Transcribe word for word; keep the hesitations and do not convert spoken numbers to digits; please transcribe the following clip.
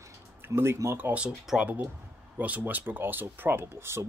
Malik Monk also probable. Russell Westbrook also probable. So